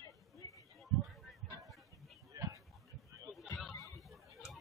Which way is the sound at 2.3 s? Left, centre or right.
Right.